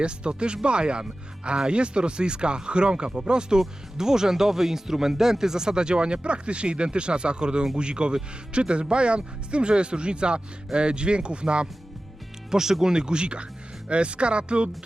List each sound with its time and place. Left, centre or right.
0.0 s speech: right
3.9 s speech: centre; by 11.7 s right
12.5 s speech: centre; by 14.7 s right